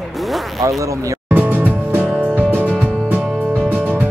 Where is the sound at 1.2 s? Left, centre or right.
Right.